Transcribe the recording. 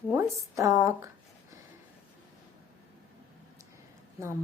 Ось так.